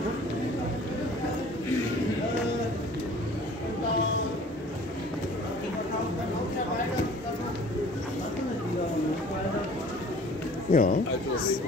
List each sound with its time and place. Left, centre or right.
10.7 s speech: left